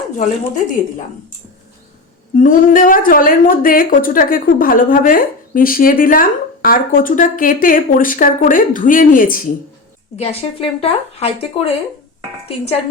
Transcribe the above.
জলের মধ্যে দিয়ে দিলাম। নুন দেওয়া জলের মধ্যে কচুটাকে খুব ভালোভাবে মিশিয়ে দিলাম আর কচুটা কেটে পরিষ্কার করে ধুয়ে নিয়েছি। গ্যাসের ফ্লেমটা হাইতে করে 3-4।